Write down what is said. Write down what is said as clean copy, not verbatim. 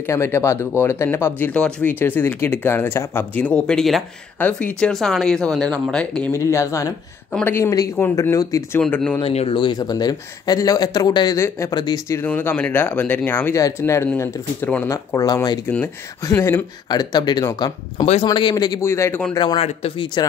വെക്കാൻ പറ്റും. അപ്പോൾ അതുപോലെ തന്നെ പബ്ജിയിലത്തെ കുറച്ച് ഫീച്ചേഴ്സ് ഇതിലേക്ക് എടുക്കുകയാണെന്ന് വെച്ചാൽ പബ്ജിന്ന് കോപ്പി അടിക്കില്ല, അത് ഫീച്ചേഴ്സ് ആണ് കേസ്. അപ്പോൾ എന്തായാലും നമ്മുടെ ഗെയിമിലില്ലാത്ത സാധനം നമ്മുടെ ഗെയിമിലേക്ക് കൊണ്ടുവരുന്നു, തിരിച്ചു കൊണ്ടുവരുന്നു എന്ന് തന്നെയുള്ളൂ കേസ്. അപ്പോൾ എന്തായാലും എത്ര കൂട്ടുകാർ ഇത് പ്രതീക്ഷിച്ചിരുന്നു എന്ന് കമൻറ്റ് ഇടുക. അപ്പോൾ എന്തായാലും ഞാൻ വിചാരിച്ചിട്ടുണ്ടായിരുന്നു ഇങ്ങനത്തെ ഒരു ഫീച്ചർ കൊണ്ടുവന്നാൽ കൊള്ളാമായിരിക്കും എന്ന്. അപ്പോൾ എന്തായാലും അടുത്ത അപ്ഡേറ്റ് നോക്കാം. അപ്പോൾ ഗൈസ്, നമ്മുടെ ഗെയിമിലേക്ക് പുതിയതായിട്ട് കൊണ്ടുവരാൻ പോണ അടുത്ത ഫീച്ചർ.